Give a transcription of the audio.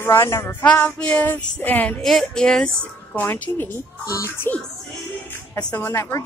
Ride number 5 is, and it is going to be E.T. That's the one that we're